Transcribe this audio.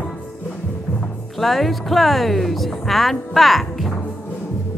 Close, close, and back.